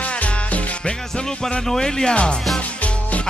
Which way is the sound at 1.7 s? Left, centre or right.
Centre.